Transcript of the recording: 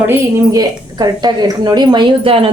ನೋಡಿ, ನಿಮಗೆ ಕರೆಕ್ಟಾಗಿ ಹೇಳ್ತೀನಿ ನೋಡಿ, ಮೈಯುದ್ದ ಅನ್ನೋದು.